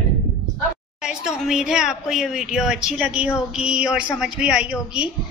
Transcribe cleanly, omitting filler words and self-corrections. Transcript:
Guys तो उम्मीद है आपको ये वीडियो अच्छी लगी होगी और समझ भी आई होगी।